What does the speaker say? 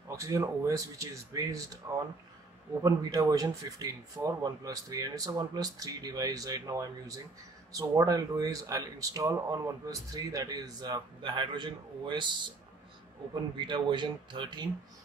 OxygenOS, which is based on Open Beta version 15 for OnePlus 3, and it's a OnePlus 3 device right now I'm using. So what I'll do is I'll install on OnePlus 3, that is the HydrogenOS Open Beta version 13.